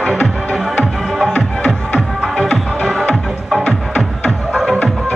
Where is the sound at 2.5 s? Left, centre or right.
Centre.